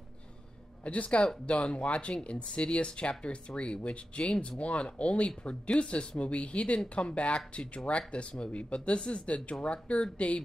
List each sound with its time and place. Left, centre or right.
0.8 s speech: left
6.8 s speech: left